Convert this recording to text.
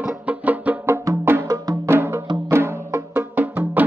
(no speech)